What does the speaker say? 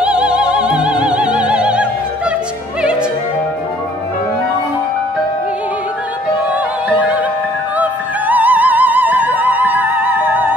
That which be the power of